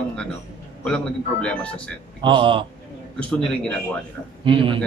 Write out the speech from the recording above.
Walang naging problema sa set because gusto nila yung ginagawa nila. Yun yung